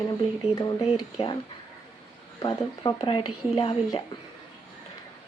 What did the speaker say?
ഇങ്ങനെ ബ്ലീഡ് ചെയ്തുകൊണ്ടേ ഇരിക്കുകയാണ്. അപ്പോൾ അത് പ്രോപ്പറായിട്ട് ഹീലാവില്ല.